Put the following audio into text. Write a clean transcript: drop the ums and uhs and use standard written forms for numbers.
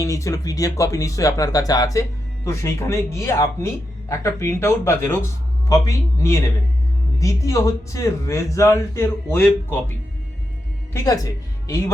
নিয়েছিল, PDF copy নিশ্চয়ই আপনার কাছে আছে। তো সেইখানে গিয়ে আপনি একটা প্রিন্ট আউট বা জেরক্স কপি নিয়ে নেবেন। দ্বিতীয় হচ্ছে রেজাল্টের ওয়েব কপি, ঠিক আছে। এই।